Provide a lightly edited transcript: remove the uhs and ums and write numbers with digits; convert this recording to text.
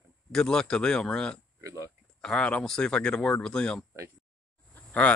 Good luck to them, right? Good luck. All right, I'm going to see if I get a word with them. Thank you. All right.